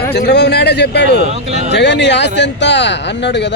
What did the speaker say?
చంద్రబాబు నాయుడే చెప్పాడు, జగన్ నీ ఆస్తి ఎంత అన్నాడు కదా.